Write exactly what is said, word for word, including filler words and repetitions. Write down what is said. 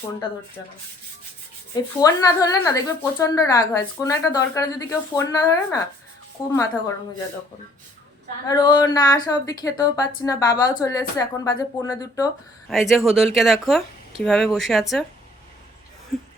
ফোনটা ধরছে না। এই ফোন না ধরলে না দেখবে প্রচন্ড রাগ হয়। কোনো একটা দরকারে যদি কেউ ফোন না ধরে না, খুব মাথা গরম হয়ে যায় তখন। আর ও না আসা অবধি খেতেও পাচ্ছি না। বাবাও চলে এসেছে, এখন বাজে পৌনে দুটো। এই যে হোদলকে দেখো কিভাবে বসে আছে।